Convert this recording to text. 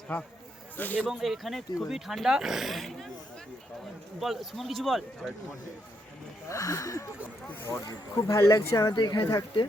এবং এখানে খুবই ঠান্ডা। বল সুমন, কিছু বল। খুব ভালো লাগছে আমাদের এখানে থাকতে।